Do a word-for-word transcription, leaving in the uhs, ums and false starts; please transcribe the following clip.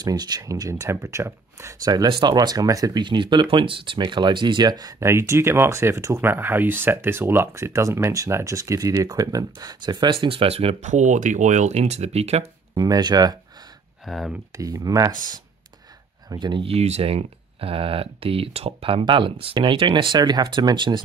Means change in temperature. So let's start writing our method. We can use bullet points to make our lives easier. Now you do get marks here for talking about how you set this all up, because it doesn't mention that, it just gives you the equipment. So first things first, we're gonna pour the oil into the beaker, measure um, the mass, and we're gonna using uh, the top pan balance. Now you don't necessarily have to mention this.